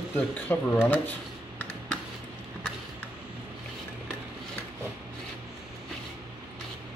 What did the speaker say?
Put the cover on it.